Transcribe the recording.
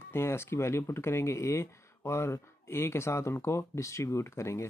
हैं, एस की value put करेंगे ए और ए के साथ उनको डिस्ट्रीब्यूट करेंगे।